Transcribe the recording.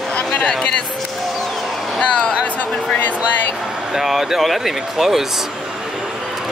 I'm gonna get his... Oh, I was hoping for his leg. No, oh, that didn't even close.